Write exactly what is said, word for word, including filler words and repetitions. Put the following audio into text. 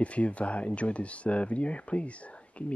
If you've uh, enjoyed this uh, video, please give me